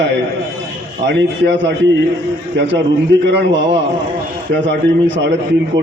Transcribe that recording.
आहे आणि त्यासाठी त्याचं रुंदीकरण व्हावा, त्यासाठी मी 3.5 कोटी.